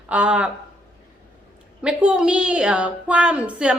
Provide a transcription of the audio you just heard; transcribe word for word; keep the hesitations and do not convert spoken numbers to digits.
เอ่อ แม่ครูมีเอ่อความเสื่อ